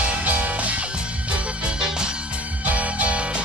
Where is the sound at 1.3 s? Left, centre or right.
Right.